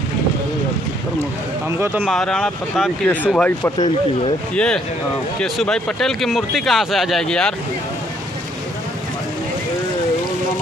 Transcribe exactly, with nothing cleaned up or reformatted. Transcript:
हमको तो महाराणा प्रताप की। केशु भाई पटेल की है ये। हाँ। केशु भाई पटेल की मूर्ति कहाँ से आ जाएगी यार?